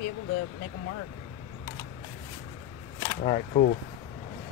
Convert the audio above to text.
Be able to make them work. All right, cool.